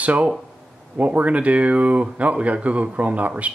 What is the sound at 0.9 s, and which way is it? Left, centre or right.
Speech, right.